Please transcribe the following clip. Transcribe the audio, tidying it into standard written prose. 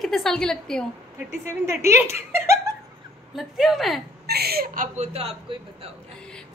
कितने साल की लगती हूँ? 37, 38 लगती हूँ मैं? अब वो तो आपको ही पता होगा।